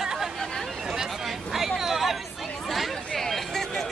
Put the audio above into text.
I know, I was like, is that okay?